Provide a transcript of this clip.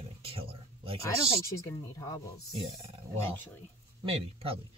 Gonna kill her. Like I don't think she's gonna need hobbles. Yeah, well, eventually. Maybe, probably.